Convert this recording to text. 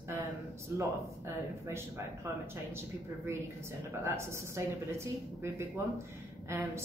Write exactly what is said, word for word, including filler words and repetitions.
Um, there's a lot of uh, information about climate change, so people are really concerned about that. So sustainability will be a big one. Um,